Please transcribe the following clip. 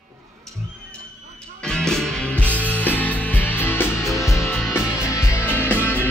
(no speech)